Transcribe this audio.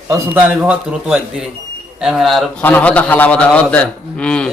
Ó sudan iba hoó turu tuwai diri. Ehón ar hone hoó de hala bada hoó de.